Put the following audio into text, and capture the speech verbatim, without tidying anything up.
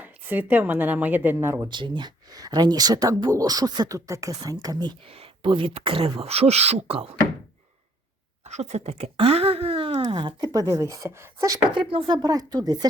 Цвіте в мене на моє день народження. Раніше так було. Що це тут таке, Санька мій повідкривав? Щось шукав. А що це таке? А, ти подивися, це ж потрібно забрати туди. Це.